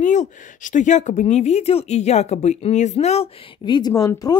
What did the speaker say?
Что якобы не видел и якобы не знал. Видимо, он просто